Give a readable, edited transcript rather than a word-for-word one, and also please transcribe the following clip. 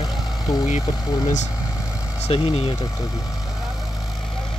तो ये परफॉर्मेंस सही नहीं है ट्रैक्टर की।